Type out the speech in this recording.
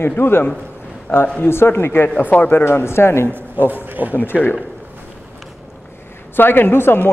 You do them, you certainly get a far better understanding of the material. So I can do some more.